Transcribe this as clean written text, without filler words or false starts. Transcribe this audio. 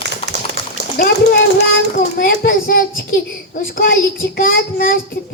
Доброго ранку, ми першачки у школі чекають нас.